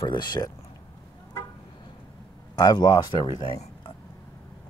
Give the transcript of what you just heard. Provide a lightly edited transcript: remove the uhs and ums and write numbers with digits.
For this shit. I've lost everything.